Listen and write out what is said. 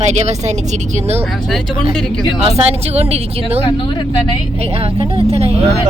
പര്യവസാനിച്ചിരിക്കുന്നു, അവസാനിച്ചുകൊണ്ടിരിക്കുന്നു. കണ്ണൂരെത്താനായി. കണ്ണൂരെത്താനായി.